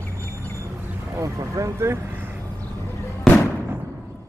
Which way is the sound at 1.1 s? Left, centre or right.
Right.